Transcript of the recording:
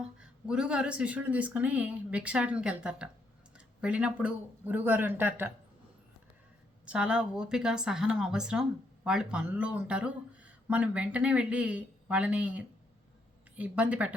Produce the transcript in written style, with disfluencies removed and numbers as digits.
గురువుగారు శిష్యుల్ని తీసుకుని భిక్షాటనకి వెళ్తారట. వెళ్ళినప్పుడు గురువుగారు అంటారట, చాలా ఓపిక సహనం అవసరం, వాళ్ళు పనుల్లో ఉంటారు, మనం వెంటనే వెళ్ళి వాళ్ళని ఇబ్బంది పెట్ట.